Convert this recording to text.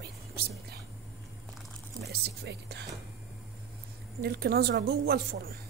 بسم الله، بس كفاية كده. نلقي نظره جوه الفرن.